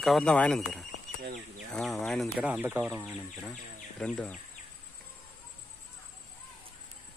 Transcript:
Cover தான் வாங்கிட்டு வந்துக்கிறேன். வாங்கிட்டு வந்துக்கிறேன். அந்த கவரும் வாங்கிட்டு வந்துக்கிறேன். ரெண்டும்.